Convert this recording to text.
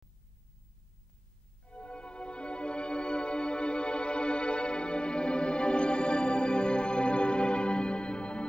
(no speech)